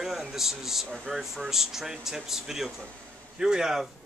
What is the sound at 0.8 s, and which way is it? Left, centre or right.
Speech, centre.